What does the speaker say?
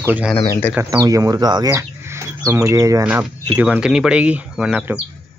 को जो है ना मैं अंदर करता हूँ। ये मुर्गा आ गया और मुझे जो है ना वीडियो बंद करनी पड़ेगी, वरना फिर।